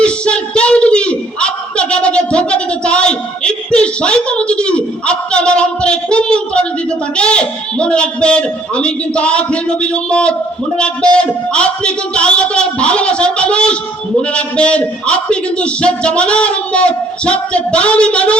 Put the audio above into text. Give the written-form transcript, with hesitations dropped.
বিশ্বের কেউ যদি আপনাকে আমাকে ধোঁকা দিতে চায়, ইবলিস শয়তান যদি আপনার আমার অন্তরে কুমন্ত্রণা দিতে থাকে, মনে রাখবেন আমি কিন্তু আখির নবীর উম্মত। মনে রাখবেন আপনি কিন্তু আল্লাহ তাআলার ভালোবাসার মানুষ। মনে রাখবেন আপনি কিন্তু শেষ জামানার উম্মত, সবচেয়ে দামি মানুষ।